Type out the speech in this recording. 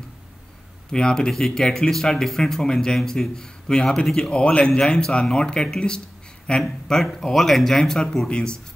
तो यहाँ पे देखिए catalyst are different from enzymes. तो यहाँ पे देखिए all enzymes are not catalyst and but all enzymes are proteins.